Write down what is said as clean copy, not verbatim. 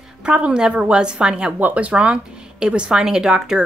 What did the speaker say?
Problem never was finding out what was wrong. It was finding a doctor.